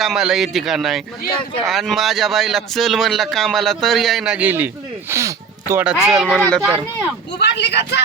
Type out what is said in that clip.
कामाला येते का नाही? आणि माझ्या बाईला चल म्हणलं कामाला तर यायना गेली. थोडा चल म्हणलं तर. उभारली का?